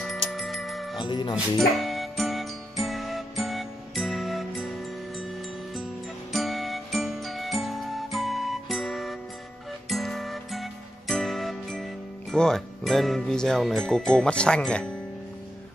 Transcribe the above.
Ali làm gì? Ôi, lên video này cô mắt xanh này.